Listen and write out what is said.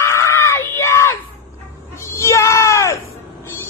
Yes! Yes!